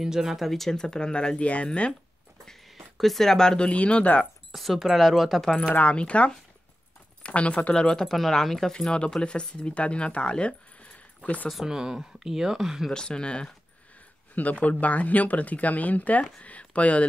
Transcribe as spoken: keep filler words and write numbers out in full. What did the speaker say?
In giornata a Vicenza per andare al D M. Questo era Bardolino da sopra la ruota panoramica. Hanno fatto la ruota panoramica fino a dopo le festività di Natale. Questa sono io, in versione dopo il bagno praticamente. Poi ho